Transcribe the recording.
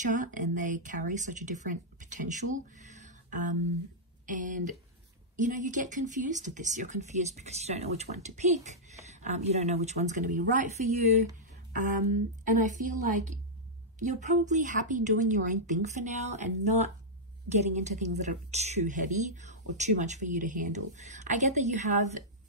And they carry such a different potential. And you get confused at this. You're confused because you don't know which one to pick. You don't know which one's going to be right for you. And I feel like you're probably happy doing your own thing for now and not getting into things that are too heavy or too much for you to handle. I get that you have